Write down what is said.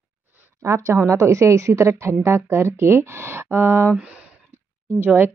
आप चाहो ना तो इसे इसी तरह ठंडा करके इंजॉय।